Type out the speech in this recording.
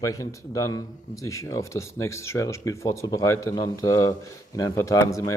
Entsprechend dann sich auf das nächste schwere Spiel vorzubereiten und in ein paar Tagen sind wir